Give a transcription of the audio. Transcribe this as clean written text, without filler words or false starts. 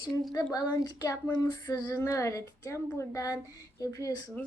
Şimdi de baloncuk yapmanın sırrını öğreteceğim. Buradan yapıyorsunuz.